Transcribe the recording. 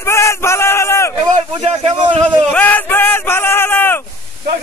বেশ ভালো হলো। এবার পূজা কেমন হলো? বেশ বেশ ভালো হলো।